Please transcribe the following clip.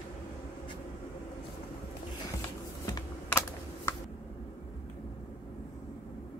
(no speech)